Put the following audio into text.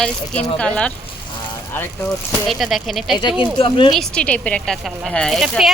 Skin colour. আর আরেকটা হচ্ছে এটা দেখেন, এটা একটু কিন্তু আপনার মিষ্টি টাইপের একটা কালার। হ্যাঁ, এটা।